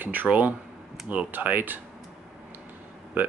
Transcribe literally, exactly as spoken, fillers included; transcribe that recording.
Control, a little tight, but